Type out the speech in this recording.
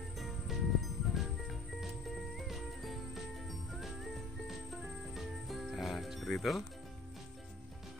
Nah, seperti itu.